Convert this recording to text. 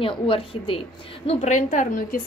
У орхидей. Ну, про янтарную кислоту.